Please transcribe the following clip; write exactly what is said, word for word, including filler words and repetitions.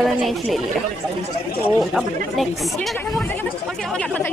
ने एक ले लिया। तो अब नेक्स्ट।